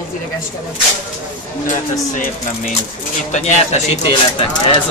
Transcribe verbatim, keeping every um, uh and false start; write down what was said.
Idegeskedek. Hát ez szép, nem mind. Itt a nyertes ítéletek, ez.